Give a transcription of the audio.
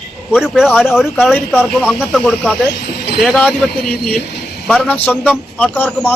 ഒരു കളരിക്കാർക്കും അംഗത്വം കൊടുക്കാതെ ഏകാധിപത്യ രീതിയിൽ ഭരണം സ്വന്തം ആൾക്കാർക്ക്.